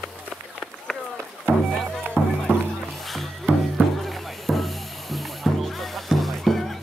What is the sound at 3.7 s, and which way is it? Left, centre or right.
Music, centre.